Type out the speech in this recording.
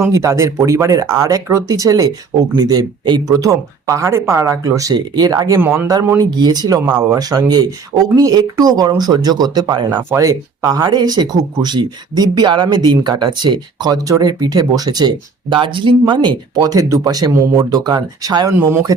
সঙ্গী তাদের পরিবারের আর এক রত্তি ছেলে অগ্নিদেব। এই প্রথম পাহাড়ে পা রাখলো সে। এর আগে মন্দারমণি গিয়েছিল মা বাবার সঙ্গে। অগ্নি একটুও গরম সহ্য করতে পারে না, ফলে পাহাড়ে এসে খুব খুশি। দিব্যি আরামে দিন কাটাচ্ছে, খচ্চরের পিঠে বসেছে। দার্জিলিং মানে পথের দুপাশে মোমোর দোকান। সায়ন মোমো।